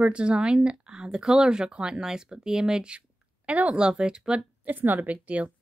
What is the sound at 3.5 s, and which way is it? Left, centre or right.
Speech, right.